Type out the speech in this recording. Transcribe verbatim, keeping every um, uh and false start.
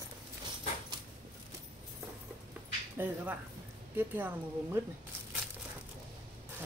Đây là các bạn, tiếp theo là một hộp mứt này.